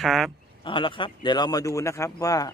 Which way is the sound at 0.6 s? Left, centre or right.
Left.